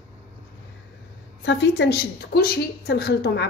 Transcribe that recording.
صافي تنشد كلشي تنخلطو مع.